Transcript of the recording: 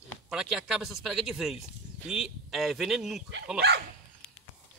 Para que acabe essas pragas de vez. E veneno nunca. Vamos lá.